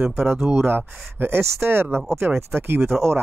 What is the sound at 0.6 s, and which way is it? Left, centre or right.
Speech, right.